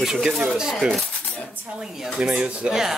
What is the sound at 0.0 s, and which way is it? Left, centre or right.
Speech, centre.